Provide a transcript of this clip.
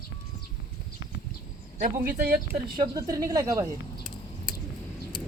त्या पुंगीचा एक तर शब्द तरी निघलाय का बाहेर?